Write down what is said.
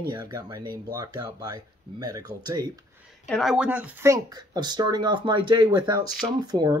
I've got my name blocked out by medical tape. And I wouldn't think of starting off my day without some form